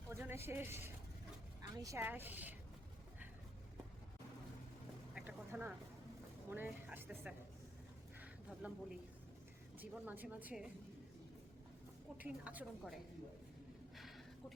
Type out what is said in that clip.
ওজনে শেষ, আমি শেষ। একটা কথা না মনে আসতেছে, ভাবলাম বলি। জীবন মাঝে মাঝে কঠিন আচরণ করে। কঠিন।